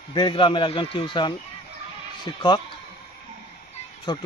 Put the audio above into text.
বেড়গ্রামের একজন টিউশন শিক্ষক ছোট্টু।